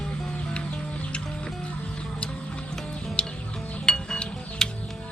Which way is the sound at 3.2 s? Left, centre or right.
Left.